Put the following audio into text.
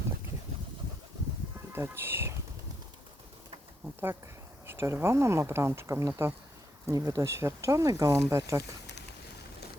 Taki widać, no tak, z czerwoną obrączką, no to niby doświadczony gołąbeczek.